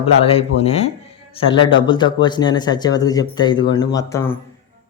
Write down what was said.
డబ్బులు అలాగైపోయినాయి. సర్లే డబ్బులు తక్కువ వచ్చినాయని సత్యవతికి చెప్తే ఇదిగోండి మొత్తం.